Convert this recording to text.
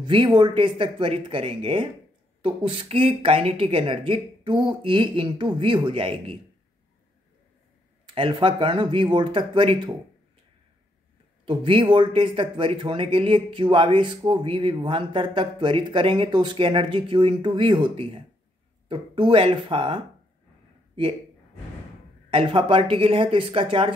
V voltage तक त्वरित करेंगे तो उसकी kinetic energy 2E into V हो जाएगी। अल्फा कण V volt तक त्वरित हो तो V voltage तक त्वरित होने के लिए Q आवेश को V विभवांतर तक त्वरित करेंगे तो उसकी energy Q into V होती है। तो 2 अल्फा, ये अल्फा पार्टिकल है तो इसका चार्ज